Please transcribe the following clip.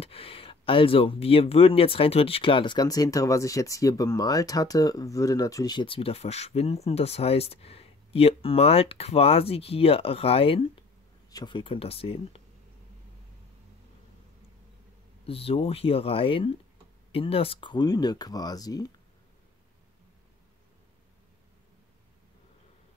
Also, wir würden jetzt rein theoretisch, klar, das ganze hintere, was ich jetzt hier bemalt hatte, würde natürlich jetzt wieder verschwinden. Das heißt, ihr malt quasi hier rein. Ich hoffe, ihr könnt das sehen. So hier rein in das Grüne quasi.